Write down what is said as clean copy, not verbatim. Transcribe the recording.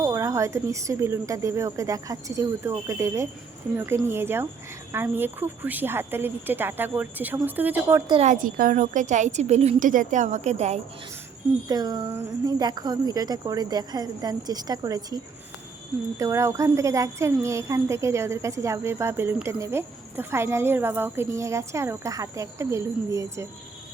ওরা হয়তো নিশ্চয়ই বেলুনটা দেবে, ওকে দেখাচ্ছে যেহেতু ওকে দেবে, তুমি ওকে নিয়ে যাও। আর মেয়ে খুব খুশি, হাততালি দিচ্ছে, টাটা করছে, সমস্ত কিছু করতে রাজি, কারণ ওকে চাইছে বেলুনটা যাতে আমাকে দেয়। তো দেখো আমি ভিডিওটা করে দেখার চেষ্টা করেছি। তো ওরা ওখান থেকে ডাকছে, মেয়ে এখান থেকে ওদের কাছে যাবে বা বেলুনটা নেবে। তো ফাইনালি ওর বাবা ওকে নিয়ে গেছে আর ওকে হাতে একটা বেলুন দিয়েছে।